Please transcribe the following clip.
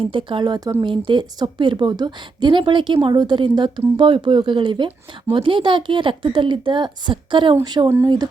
ಮೆಂತೆ ಕಾಳು ಅಥವಾ ಮೆಂತೆ ಸೊಪ್ಪು ಇರ್ಬೋದು, ದಿನ ಬಳಕೆ ಮಾಡುವುದರಿಂದ ತುಂಬ ಉಪಯೋಗಗಳಿವೆ. ಮೊದಲನೇದಾಗಿ ರಕ್ತದಲ್ಲಿದ್ದ ಸಕ್ಕರೆ ಅಂಶವನ್ನು ಇದು.